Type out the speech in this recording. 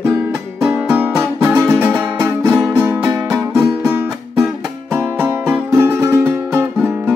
(no speech)